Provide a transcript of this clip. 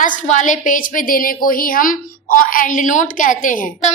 Last वाले page पे देने को ही हम एंड नोट कहते हैं।